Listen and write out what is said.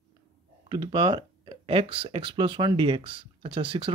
To the power x x plus 1 dx। ଆଚ୍ଛା, 6।